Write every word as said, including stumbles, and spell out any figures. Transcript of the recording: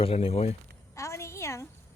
ก็ทันได้ห้อย เอาอันนี้อีหยัง